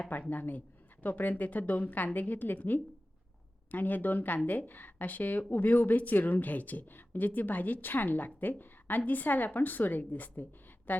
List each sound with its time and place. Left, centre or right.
0.1 s a woman's voice: left